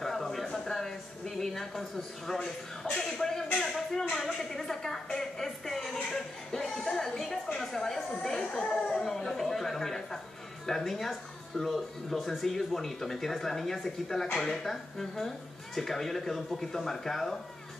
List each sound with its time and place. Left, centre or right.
0.0 s a sound: centre
7.5 s chatter: centre
10.7 s speech: centre